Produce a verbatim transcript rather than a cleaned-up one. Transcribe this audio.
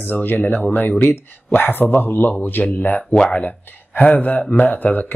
وجل له ما يريد، وحفظه الله جل وعلا. هذا ما أتذكر.